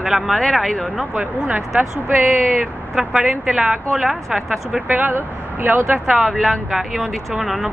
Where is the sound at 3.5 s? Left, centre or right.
Centre.